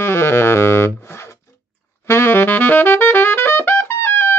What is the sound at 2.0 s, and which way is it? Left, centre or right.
Saxophone, left.